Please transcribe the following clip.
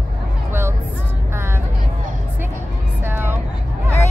whilst singing. So.